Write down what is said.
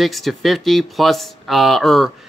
to 50 plus, or